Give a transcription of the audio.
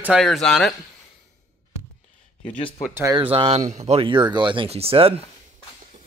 Tires on it. He just put tires on about a year ago, I think he said.